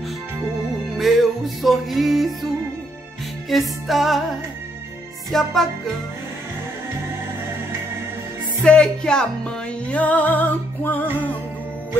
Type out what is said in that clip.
O meu sorriso que está se apagando. Sei que amanhã, quando